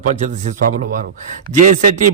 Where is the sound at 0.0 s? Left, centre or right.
Right.